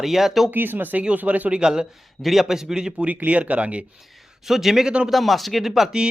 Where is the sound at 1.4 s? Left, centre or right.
Centre.